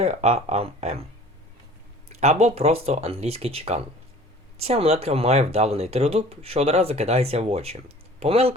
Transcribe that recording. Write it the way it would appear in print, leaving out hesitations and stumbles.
ААМ. Або просто англійський чекан. Ця монетка має вдавлений тризуб, що одразу кидається в очі. Помилка.